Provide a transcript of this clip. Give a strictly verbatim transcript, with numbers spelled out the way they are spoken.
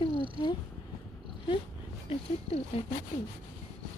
ตูดฮะ ฮะอาเช็ดตูดอาเช็ดตูด